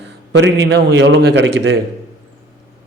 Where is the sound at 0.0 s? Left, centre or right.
Right.